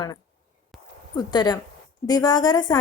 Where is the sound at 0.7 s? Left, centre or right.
Centre.